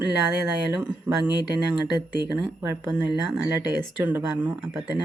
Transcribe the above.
ഇല്ലാതെ ഏതായാലും ഭംഗിയായിട്ട് തന്നെ അങ്ങോട്ട് എത്തിക്കണ്. കുഴപ്പമൊന്നുമില്ല, നല്ല ടേസ്റ്റുണ്ട് പറഞ്ഞു. അപ്പം തന്നെ.